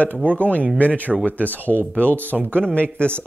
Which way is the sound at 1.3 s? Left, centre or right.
Right.